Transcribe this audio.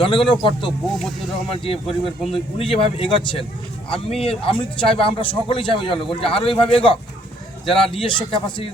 জনগণের কর্তব্য মতিউর রহমান যে গরিবের বন্ধু, উনি যেভাবে এগোচ্ছেন, আমি তো চাইবো, আমরা সকলেই চাইবো জনগণ যে আরও এইভাবে এগোক, যারা নিজস্ব ক্যাপাসিটি।